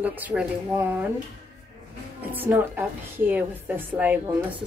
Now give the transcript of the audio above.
Looks really worn. It's not up here with this label, and this